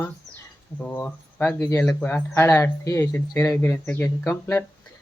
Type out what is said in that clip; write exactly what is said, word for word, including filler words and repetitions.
તો વાગી જાય લગભગ આઠ, સાડા આઠ થઈ છે. ચેરાઈ બેરાઈ થઈ ગયા છે કમ્પ્લેટ.